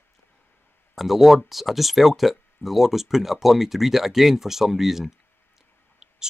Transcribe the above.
And the Lord, I just felt it, the Lord was putting it upon me to read it again for some reason.